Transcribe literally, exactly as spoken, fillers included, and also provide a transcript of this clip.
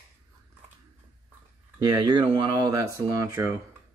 Yeah, you're gonna want all that cilantro.